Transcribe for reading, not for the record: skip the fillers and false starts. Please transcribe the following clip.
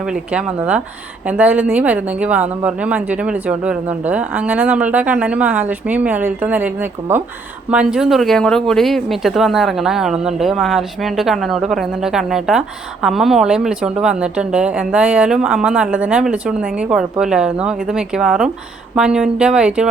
വിളിക്കാൻ വന്നതാ, എന്തായാലും നീ വരുന്നെങ്കിൽ വാന്നും പറഞ്ഞ് മഞ്ജുവിനെ വിളിച്ചുകൊണ്ട് വരുന്നുണ്ട്. അങ്ങനെ നമ്മളുടെ കണ്ണനും മഹാലക്ഷ്മിയും മേളിലത്തെ നിലയിൽ നിൽക്കുമ്പം മഞ്ജുവും ദുർഗയും കൂടെ കൂടി മുറ്റത്ത് വന്ന് ഇറങ്ങണ കാണുന്നുണ്ട്. മഹാലക്ഷ്മി ഉണ്ട് കണ്ണനോട് പറയുന്നുണ്ട്, കണ്ണേട്ടാ അമ്മ മോളെയും വിളിച്ചുകൊണ്ട് വന്നിട്ടുണ്ട്. എന്തായാലും അമ്മ നല്ലതിനെ വിളിച്ചുകൊണ്ടെങ്കിൽ കുഴപ്പമില്ലായിരുന്നു. ഇത് മിക്കവാറും മഞ്ഞുവിന്റെ വയറ്റിൽ